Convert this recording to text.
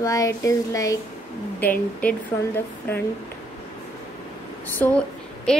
Why it is like dented from the front. So it.